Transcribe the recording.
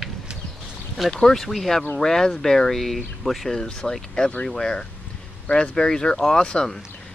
And of course we have raspberry bushes like everywhere. Raspberries are awesome.